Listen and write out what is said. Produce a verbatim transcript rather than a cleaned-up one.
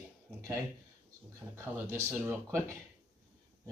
Okay, so we'll kind of color this in real quick.